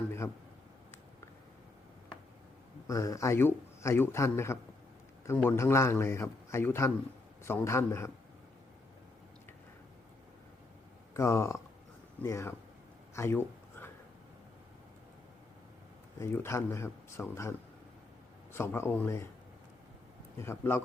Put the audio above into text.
นะครับ อายุท่านนะครับ ทั้งบนทั้งล่างเลยครับ อายุท่านสองท่านนะครับ ก็ เนี่ยครับ อายุ ท่านนะครับสองท่าน สองพระองค์เลย นะครับเรา